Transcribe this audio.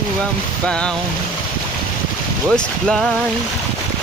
I'm found, was blind.